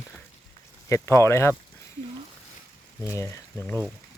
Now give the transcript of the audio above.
เห็ดเผาะเลยครับ นี่ไงหนึ่งลูก